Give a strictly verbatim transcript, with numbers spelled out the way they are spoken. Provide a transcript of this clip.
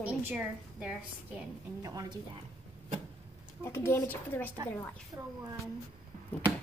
Injure their skin, and you don't want to do that. That could damage it for the rest of their life. Little one. Okay.